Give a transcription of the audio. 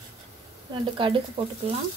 2 கடுகு போட்டுக்கலாம்.